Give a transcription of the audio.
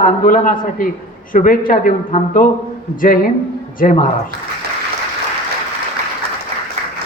आंदोलनासाठी शुभेच्छा देऊन थांबतो. जय हिंद, जय महाराष्ट्र.